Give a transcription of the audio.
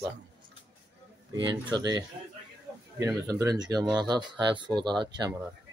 Bugun kunimizning birinchi kuni bo'lsa, sal savdolar kamroq.